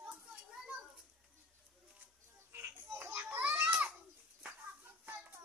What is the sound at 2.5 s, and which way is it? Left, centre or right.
Babbling, right.